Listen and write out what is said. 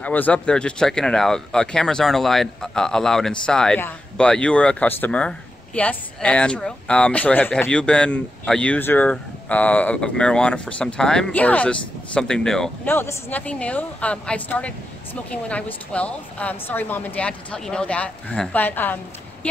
I was up there just checking it out. Cameras aren't allowed inside, but you were a customer. Yes, that's true. So have you been a user of marijuana for some time, or is this something new? No, this is nothing new. I started smoking when I was 12. Sorry, Mom and Dad, to tell you know that. But